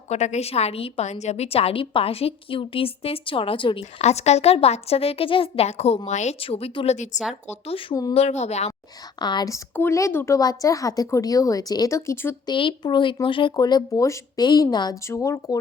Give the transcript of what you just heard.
কটাকে শাড়ি পাঞ্জাবি, চারিপাশে কিউটিসদের ছড়াছড়ি। আজকালকার বাচ্চাদেরকে জাস্ট দেখো, মায়ের ছবি তুলে দিচ্ছে আর কত সুন্দরভাবে। আর স্কুলে দুটো বাচ্চার হাতে খড়িও হয়েছে। এ তো কিছুতেই পুরোহিত মশাই কোলে বসবেই না, জোর করে।